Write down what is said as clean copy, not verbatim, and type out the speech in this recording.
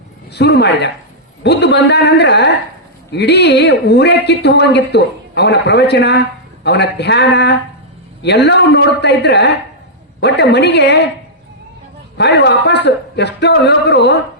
ಶುರು ಮಾಡಿದ. ಬುದ್ಧ ಬಂದಾನಂದ್ರ ಇಡೀ ಊರೇ ಕಿತ್ತು ಹೋಗಂಗಿತ್ತು. ಅವನ ಪ್ರವಚನ, ಅವನ ಧ್ಯಾನ ಎಲ್ಲವೂ ನೋಡುತ್ತಾ ಇದ್ರ ಒಟ್ಟ ಮನೆಗೆ ಹೊಳ್ಳಿ ವಾಪಸ್ ಎಷ್ಟೋ ಯುವಕರು.